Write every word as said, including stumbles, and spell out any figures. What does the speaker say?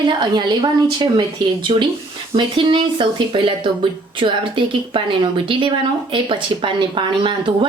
અહીંયા લેવાની છે મેથી એક જોડી. મેથીને સૌથી પહેલાં તો જો આવી રીતે એક એક પાન એનો બીટી લેવાનો, એ પછી પાનને પાણીમાં ધોવા.